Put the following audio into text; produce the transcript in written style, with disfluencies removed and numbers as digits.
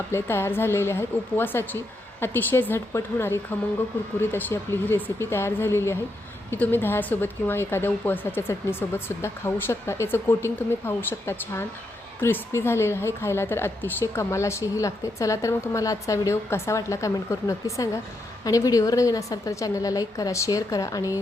आपले तयार झालेले आहेत. उपवासाची अतिशय झटपट होणारी खमंग कुरकुरीत अशी आपली ही रेसिपी तयार झालेली आहे. ही तुम्ही दह्यासोबत किंवा एखाद्या उपवासाच्या चटणीसोबत सुद्धा खाऊ शकता. याचं कोटिंग तुम्ही पाहू शकता, छान क्रिस्पी झालेलं आहे. खायला तर अतिशय कमाल अशी ही लागते. चला तर मग तुम्हाला आजचा व्हिडिओ कसा वाटला कमेंट करून नक्की सांगा आणि व्हिडिओवर नवीन असाल तर चॅनलला लाईक करा, शेअर करा आणि